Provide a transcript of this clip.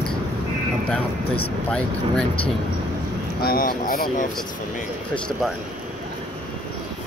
About this bike renting. I don't know if it's for me. Push the button.